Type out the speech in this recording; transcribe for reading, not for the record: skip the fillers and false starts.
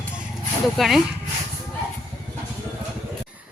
দোকানে।